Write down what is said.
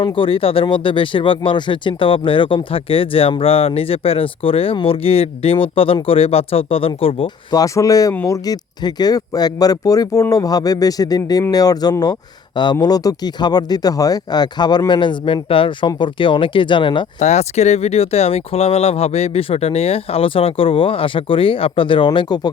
করি তাদের মধ্যে বেশিরভাগ মানুষের চিন্তাভাবনা এরকম থাকে যে আমরা নিজে প্যারেন্টস করে মুরগির ডিম উৎপাদন করে বাচ্চা উৎপাদন করব। তো আসলে মুরগির থেকে একবারে পরিপূর্ণভাবে বেশি দিন ডিম নেওয়ার জন্য মূলত কি খাবার দিতে হয়, খাবার ম্যানেজমেন্টটার সম্পর্কে অনেকেই জানে না। তাই আজকের এই ভিডিওতে আমি খোলামেলাভাবে বিষয়টা নিয়ে আলোচনা করব। আশা করি আপনাদের অনেক উপকার।